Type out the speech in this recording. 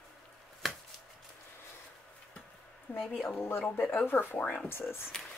Maybe a little bit over 4 ounces.